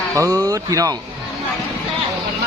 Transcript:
เปิดพี่น้อง